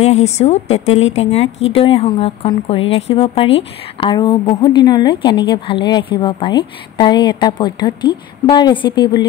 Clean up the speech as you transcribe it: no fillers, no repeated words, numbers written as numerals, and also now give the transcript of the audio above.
আহিছোঁ তেতেলী টেঙা কিদৰে সংৰক্ষণ কৰি ৰাখিব পাৰি আৰু বহুত দিনলৈ কেনেকৈ ভালে ৰাখিব পাৰি, তাৰে এটা পদ্ধতি বা ৰেচিপি বুলি।